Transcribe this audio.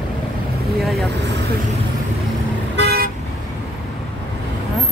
Oui, regarde, c'est très joli. Hein?